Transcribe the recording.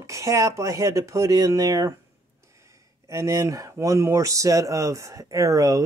Cap I had to put in there, and then one more set of arrows.